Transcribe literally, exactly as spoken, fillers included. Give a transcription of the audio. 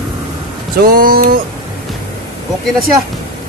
So, okay na siya.